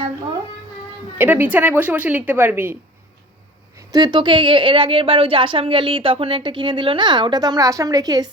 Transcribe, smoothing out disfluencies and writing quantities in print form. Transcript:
এটা বিছানায় বসে বসে লিখতে পারবি তুই। তোকে এর আগের বার ওই যে আসাম গেলি তখন একটা কিনে দিল না, ওটা তো আমরা আসাম রেখে এসেছি।